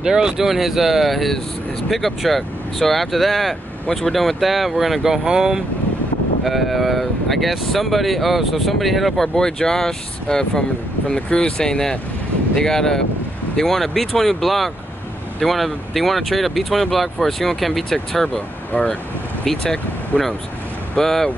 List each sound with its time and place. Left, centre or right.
0.0 s speech: centre
6.4 s speech: centre
9.3 s speech: centre
17.8 s speech: centre
18.7 s speech: left
19.6 s speech: centre